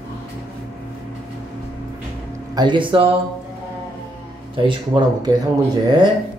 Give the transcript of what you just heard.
알겠어? 자, 29번 한번 볼게. 상문제.